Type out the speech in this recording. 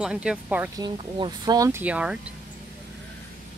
Plenty of parking or front yard.